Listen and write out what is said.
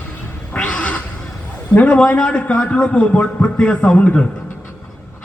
ഞങ്ങൾ വയനാട് കാട്ടിലൂടെ പോകുമ്പോൾ പ്രത്യേക സൗണ്ട് കേൾക്കും.